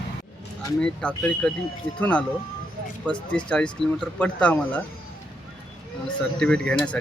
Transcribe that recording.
आम्ही टाकळी कधी इथून आलो, 35-40 किलोमीटर पडतं आम्हाला सर्टिफिकेट घेण्यासाठी.